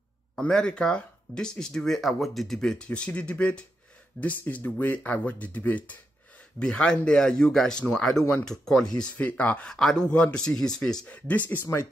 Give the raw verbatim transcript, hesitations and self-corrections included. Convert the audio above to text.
America, this is the way I watch the debate. You see the debate? This is the way I watch the debate. Behind there, you guys know I don't want to call his face. Uh, I don't want to see his face. This is my.